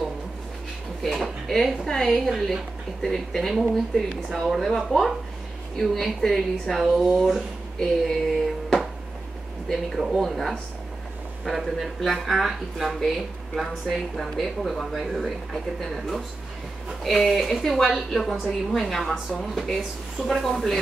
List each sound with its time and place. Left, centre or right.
1.0 s speech: centre
6.7 s speech: centre
8.0 s a sound: centre
9.7 s speech: centre